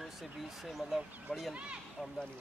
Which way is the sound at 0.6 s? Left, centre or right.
Centre.